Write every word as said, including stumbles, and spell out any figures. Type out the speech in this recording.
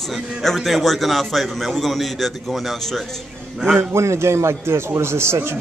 And everything worked in our favor, man. We're gonna need that to going down the stretch. Winning, winning a game like this, what does this set you